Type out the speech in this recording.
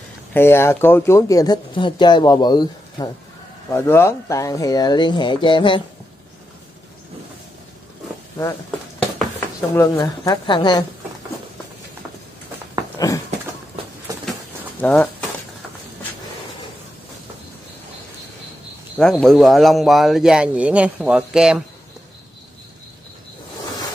Thì cô chú chị thích chơi bò bự, bò lớn tàn thì liên hệ cho em ha. Đó. Sông lưng nè, thắt thân ha. Đó. Rất bự bò lông bò da nhuyễn ha, bò kem.